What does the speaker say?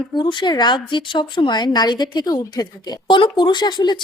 পুরুষের রাগ জিদ সবসময় নারীদের থেকে ঊর্ধ্বে থাকে। কোনো পুরুষ আসলে।